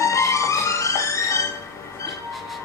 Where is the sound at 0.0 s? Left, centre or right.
Left.